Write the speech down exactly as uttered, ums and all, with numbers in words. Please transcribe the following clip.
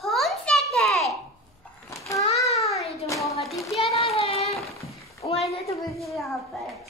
Home set है। हाँ, ये तो बहुत ही प्यारा है। और तो बिल्कुल यहाँ पर।